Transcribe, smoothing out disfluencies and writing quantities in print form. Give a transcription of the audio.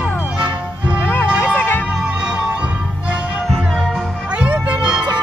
Wait a second. Are you videotaping?